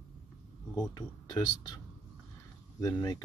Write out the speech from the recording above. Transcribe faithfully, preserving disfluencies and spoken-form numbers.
Go to test, then make.